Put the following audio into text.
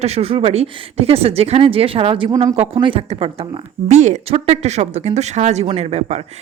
শ্বশুর বাড়ি, ঠিক আছে, যেখানে যেয়ে সারা জীবন আমি কখনোই থাকতে পারতাম না। বিয়ে ছোট্ট একটা শব্দ, কিন্তু সারা জীবনের ব্যাপার।